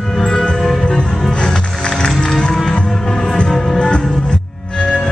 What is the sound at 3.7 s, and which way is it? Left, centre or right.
Music, left.